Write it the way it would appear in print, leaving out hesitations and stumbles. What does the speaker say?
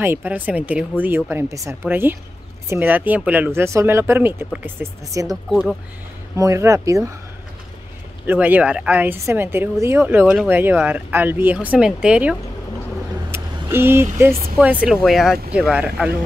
A ir para el cementerio judío para empezar por allí. Si me da tiempo y la luz del sol me lo permite, porque se está haciendo oscuro muy rápido, los voy a llevar a ese cementerio judío, luego los voy a llevar al viejo cementerio y después los voy a llevar a